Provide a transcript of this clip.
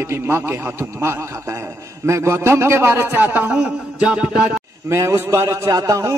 भी माँ के हाथों मार खाता है। मैं गौतम के भारत से आता हूँ, जहाँ पिता, मैं उस भारत से आता हूँ।